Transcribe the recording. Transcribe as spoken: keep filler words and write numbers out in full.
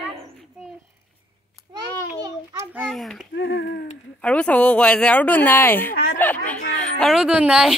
Aya. Aru sabo koi ase, aru tu nai. Aru tu nai.